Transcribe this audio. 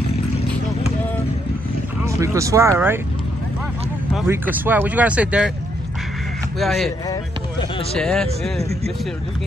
It's Rico Suave, right? Rico Suave. What you gotta say, Derek? We out here. This shit ass. Yeah, this shit.